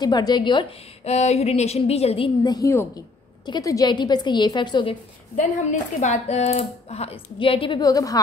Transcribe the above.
बढ़ जाएगी और यूरिनेशन भी जल्दी नहीं होगी, ठीक है। तो जीआईटी पे इसके ये इफेक्ट्स हो गए। Then हमने इसके बाद जीआईटी पे भी हो गया।